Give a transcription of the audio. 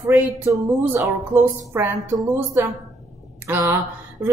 Afraid to lose our close friend, to lose the